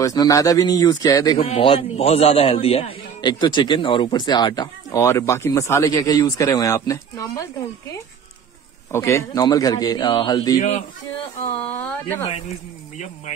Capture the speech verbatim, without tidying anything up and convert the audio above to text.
तो इसमें मैदा भी नहीं यूज किया है, देखो बहुत बहुत ज्यादा हेल्दी है। एक तो चिकन और ऊपर से आटा, और बाकी मसाले क्या क्या यूज करे हुए हैं आपने? नॉर्मल घर के। ओके, नॉर्मल घर के हल्दी और।